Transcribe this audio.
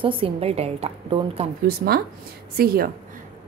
Symbol delta. Don't confuse ma. See here.